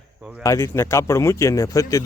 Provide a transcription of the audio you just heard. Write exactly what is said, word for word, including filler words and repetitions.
તો હવે આ રીતના કાપડ મૂકીને ફરતી.